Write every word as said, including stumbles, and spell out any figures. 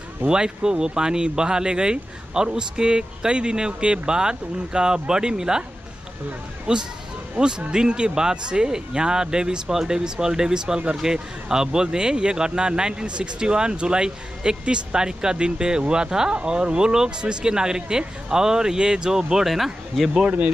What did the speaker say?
Wife को वो पानी बहा ले गई और उसके कई दिनों के बाद उनका बॉडी मिला। उस उस दिन के बाद से यहाँ Davis fall Davis fall Davis fall करके बोलते हैं। ये घटना उन्नीस सौ इकसठ जुलाई इकतीस तारीख का दिन पे हुआ था और वो लोग स्विस के नागरिक थे। और ये जो बोर्ड है ना, ये बोर्ड में।